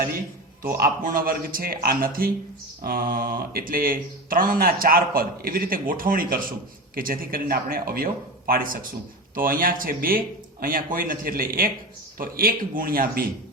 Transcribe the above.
તો આ પૂર્ણ વર્ગ છે, આ નથી, એટલે ત્રણના ચાર પદ એવી રીતે ગોઠવણી કરશું કે જેથી કરીને આપણે અવયવ પાડી શકશું. તો અહીંયા છે બે, અહીંયા કોઈ નથી એટલે એક, તો 1 ગુણ્યા 2.